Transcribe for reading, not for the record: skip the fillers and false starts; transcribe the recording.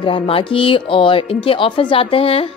Grandma की और इनके ऑफिस जाते हैं।